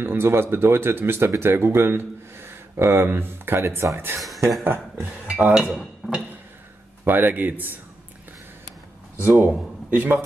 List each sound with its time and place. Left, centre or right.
0.0 s speech: right
5.4 s speech: centre
5.7 s music: centre
7.1 s speech: right
9.1 s speech: right